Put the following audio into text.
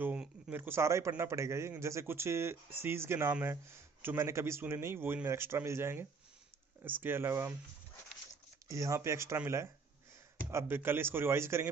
तो मेरे को सारा ही पढ़ना पड़ेगा ये। जैसे कुछ सीज के नाम है जो मैंने कभी सुने नहीं, वो इनमें एक्स्ट्रा मिल जाएंगे। इसके अलावा यहाँ पे एक्स्ट्रा मिला है। अब कल इसको रिवाइज करेंगे।